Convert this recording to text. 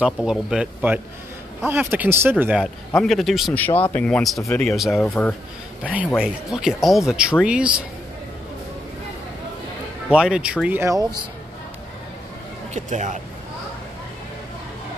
Up a little bit, but I'll have to consider that. I'm going to do some shopping once the video's over. But anyway, look at all the trees. Lighted tree elves. Look at that.